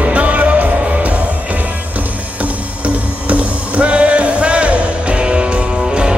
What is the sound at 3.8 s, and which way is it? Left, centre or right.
Music, right.